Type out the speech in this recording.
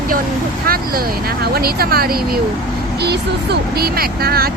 ยนต์ทุกท่านเลยนะคะ วันนี้จะมารีวิว Isuzu D-Max นะคะ